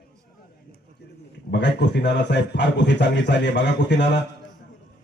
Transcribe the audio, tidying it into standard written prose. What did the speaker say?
बघा कुस्ती नाना साहेब, फार कुस्ती चांगली चालली आहे. बघा कुस्ती नाना.